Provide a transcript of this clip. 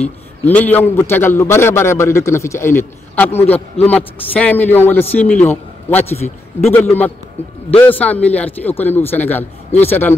Million bu tegal lu baree baree bari dëkk na fi ci ay nit. At mu jot lu mat 5 millions wala 6 millions wàcc fi, dugal lu mat 200 milliards ci économie bu Sénégal. Ñuy seetaan.